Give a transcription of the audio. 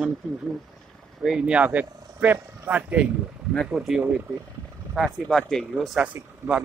Mwen toujou reyini avèk pèp Batey yo. Men kote yo rete. Sa se Batey yo, sa se bagay.